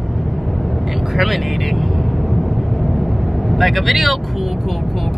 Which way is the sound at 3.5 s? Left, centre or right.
Centre.